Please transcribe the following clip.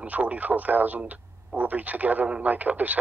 144,000 will be together and make up this.